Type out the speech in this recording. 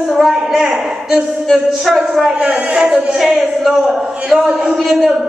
Right now, this church right now, second chance, Lord. Lord, you give them